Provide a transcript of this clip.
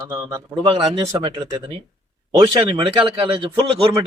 ನಾನು ನನ್ನ ಮುಳುಬಾಗಿಲು ಆಂಜನೇಯ ಸ್ವಾಮಿ ಹೇಳ್ತಾ ಇದ್ದೀನಿ, ಬಹುಶಃ ನಿಮ್ಮ medical college full government.